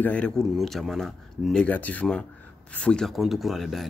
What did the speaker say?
I ka recours ninnu caman na négativement, fo i ka compte kura de dayɛlɛ.